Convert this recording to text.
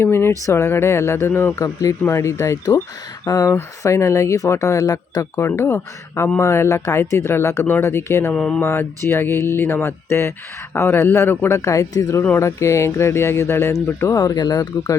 Minutes ಒಳಗಡೆ ಎಲ್ಲದನ್ನು complete ಮಾಡಿದ್ದಾಯಿತು. ಫೈನಲಾಗಿ photo ಎಲ್ಲ ತಕ್ಕೊಂಡು ಅಮ್ಮ ಎಲ್ಲ ಕಾಯ್ತಿದ್ರಲ್ಲ ನೋಡೋದಕ್ಕೆ, ನಮ್ಮಮ್ಮ, ಅಜ್ಜಿ, ಹಾಗೆ ಇಲ್ಲಿ ನಮ್ಮ ಅತ್ತೆ ಅವರೆಲ್ಲರೂ ಕೂಡ ಕಾಯ್ತಿದ್ರು ನೋಡೋಕ್ಕೆ ಹೆಂಗೆ ರೆಡಿಯಾಗಿದ್ದಾಳೆ ಅಂದ್ಬಿಟ್ಟು. ಅವ್ರಿಗೆಲ್ಲರಿಗೂ.